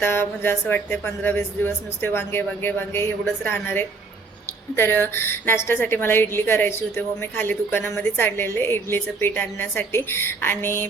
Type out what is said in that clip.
आता म्हणजे असं वाटतंय 15-20 दिवस नुसते वांगे वांगे वांगे एवढंच राहणार आहे. तर नाश्त्यासाठी मला इडली करायची होती, मग मी खाली दुकानामध्ये चाललेले इडलीचं पीठ आणण्यासाठी आणि.